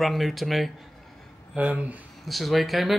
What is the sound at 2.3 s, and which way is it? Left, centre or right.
Speech, centre.